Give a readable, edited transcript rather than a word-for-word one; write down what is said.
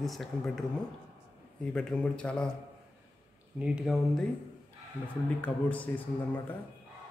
ఇది second bedroom. ఈ bedroom కూడా చాలా నీట్గా ఉంది and fully cupboards చేసి ఉందన్నమాట.